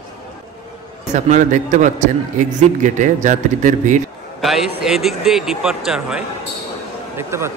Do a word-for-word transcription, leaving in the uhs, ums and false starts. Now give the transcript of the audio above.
আপনারা দেখতে পাচ্ছেন এক্সিট গেটে যাত্রীদের ভিড়। গাইস, এই দিক দিয়েই ডিপার্চার হয়, দেখতে পাচ্ছেন।